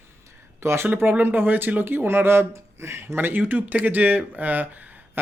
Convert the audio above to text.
তো আসলে প্রবলেমটা হয়েছিল কি, ওনারা মানে ইউটিউব থেকে যে